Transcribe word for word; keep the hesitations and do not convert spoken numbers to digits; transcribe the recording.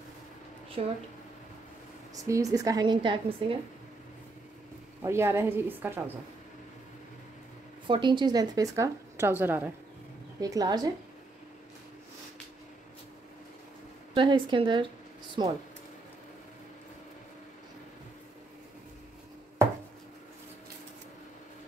Shirt sleeves, इसका hanging tag missing है। और ये आ रहा है जी इसका trouser, forty inches length पे इसका ट्राउज़र आ रहा है। एक लार्ज है, है इसके अंदर स्मॉल।